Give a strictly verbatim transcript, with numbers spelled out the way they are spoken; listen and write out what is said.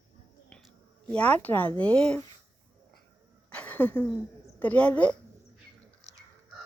யார்ரா அது? தெரியாது.